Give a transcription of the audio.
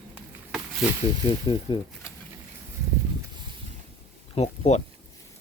คือ หกโพด